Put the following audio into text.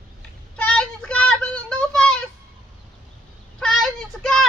Chinese guy but no face. Chinese guy.